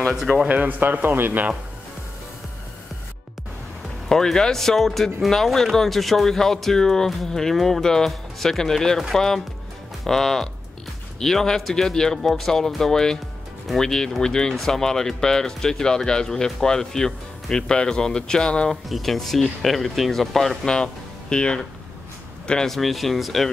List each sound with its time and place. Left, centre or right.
0.1 s speech: centre
0.5 s a man's voice: right
4.1 s speech: centre
18.7 s speech: centre
20.7 s speech: centre
22.7 s speech: centre